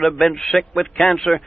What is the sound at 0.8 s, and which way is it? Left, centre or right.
Speech, left.